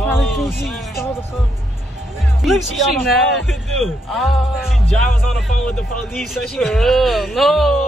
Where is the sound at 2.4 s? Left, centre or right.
Centre.